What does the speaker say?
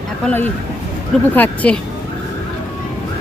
এখন ওই রূপু খাচ্ছে।